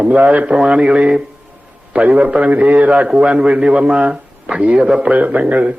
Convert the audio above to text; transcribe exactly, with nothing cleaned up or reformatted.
സമുദായ പ്രമാണികളെ പരിവർത്തന വിധേയരാക്കുവാൻ വേണ്ടി വന്ന ഭഗീരഥ പ്രയത്നങ്ങൾ.